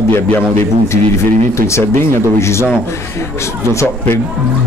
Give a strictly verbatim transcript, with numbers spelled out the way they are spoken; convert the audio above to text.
Abbiamo dei punti di riferimento in Sardegna dove ci sono, non so, per